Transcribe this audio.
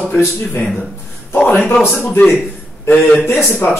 O preço de venda. Porém, para você poder ter esse prato